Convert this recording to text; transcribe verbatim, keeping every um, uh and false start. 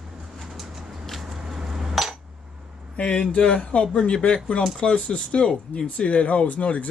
And uh, I'll bring you back when I'm closer still. You can see that hole's not exactly.